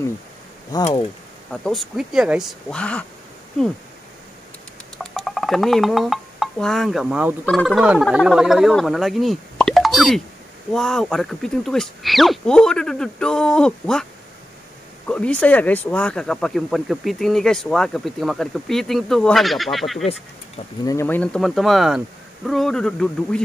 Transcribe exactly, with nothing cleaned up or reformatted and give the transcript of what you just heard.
Wow, atau squid ya guys. Wah, hmm. Ikan Nemo. Wah, nggak mau tuh teman-teman. Ayo, ayo, ayo, mana lagi nih? Widih. Wow, ada kepiting tuh guys. Oh, duh, duh, duh, duh. Wah, kok bisa ya guys? Wah, kakak pakai umpan kepiting nih guys. Wah, kepiting makan kepiting tuh. Wah, nggak apa-apa tuh guys. Tapi ini hanya mainan teman-teman. Duh, duh, duh, duh, duh. Widih.